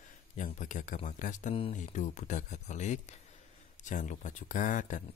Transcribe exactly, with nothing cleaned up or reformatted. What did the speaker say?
Yang bagi agama Kristen, Hindu, Buddha, Katolik, jangan lupa juga dan.